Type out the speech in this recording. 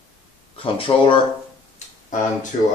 controller and to